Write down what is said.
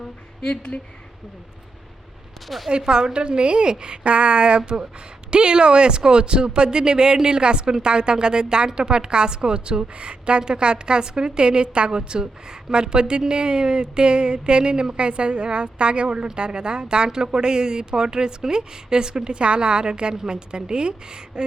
ఇడ్లీ ఈ పౌడర్ని టీలో వేసుకోవచ్చు. పొద్దున్నే వేడి నీళ్ళు కాసుకుని తాగుతాం కదా, దాంతో పాటు కాసుకోవచ్చు. దాంతో కాసుకుని తేనె తాగొచ్చు. మరి పొద్దున్నే తేనె నిమ్మకాయ తాగే వాళ్ళు ఉంటారు కదా, దాంట్లో కూడా ఈ పౌడర్ వేసుకుంటే చాలా ఆరోగ్యానికి మంచిదండి.